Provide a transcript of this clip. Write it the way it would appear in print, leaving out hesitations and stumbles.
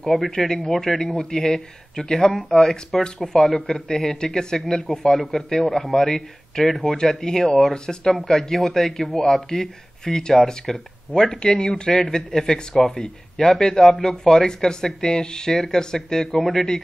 Copy trading वो trading होती है जो कि हम एक्सपर्ट्स को फॉलो करते हैं, ठीक है, सिग्नल को फॉलो करते हैं और हमारी ट्रेड हो जाती है। और सिस्टम का ये होता है कि वो आपकी फ़ी चार्ज करते हैं। What can you trade with FXCopy? यहाँ पे आप लोग फॉरेक्स कर सकते हैं, शेयर कर सकते हैं, कमोडिटी।